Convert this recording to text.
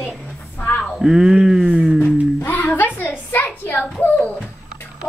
Wow. Wow, this is such a cool.